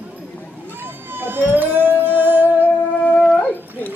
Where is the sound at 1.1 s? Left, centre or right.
Right.